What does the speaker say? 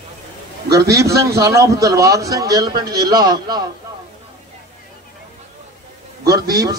Gurdeep Singh son of Dilbag Singh Gill, پنڈ جیلا۔ گردیپ۔